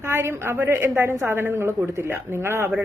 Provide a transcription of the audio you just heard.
കാര്യം അവർ എന്തായാലും സാധനം നിങ്ങൾ കൊടുത്തില്ല, നിങ്ങൾ അവരുടെ